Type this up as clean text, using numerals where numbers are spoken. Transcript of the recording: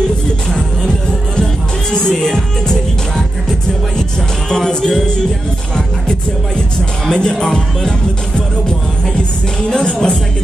Was the time under her underarm. She said, I can tell you rock, I can tell by your charm. Far as girls, you got a flock. I can tell by your charm and your arm, but I'm looking for the one. Have you seen her? My second.